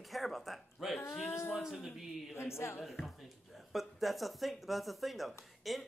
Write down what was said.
Care about that. Right, she just wants him to be like way Himself. better. Oh, thank you, Jeff. But that's a thing. Though. In